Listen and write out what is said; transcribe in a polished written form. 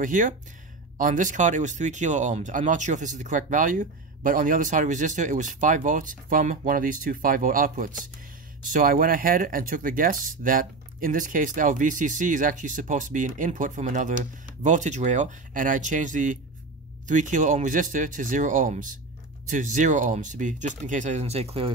Here, on this card, it was 3 kiloohms. I'm not sure if this is the correct value, but on the other side of the resistor, it was 5 volts from one of these two 5 volt outputs. So I went ahead and took the guess that in this case, our VCC is actually supposed to be an input from another voltage rail, and I changed the 3 kilo ohm resistor to 0 ohms. To 0 ohms, to be, just in case I didn't say clearly.